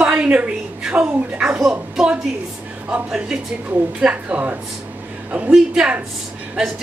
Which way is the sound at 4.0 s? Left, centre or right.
Centre.